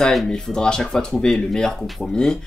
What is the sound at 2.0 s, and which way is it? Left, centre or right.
Speech, centre.